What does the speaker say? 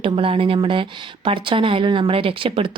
കിട്ടുമ്പോഴാണ് നമ്മുടെ പടച്ചോനായാലും നമ്മളെ രക്ഷപ്പെടുത്തും.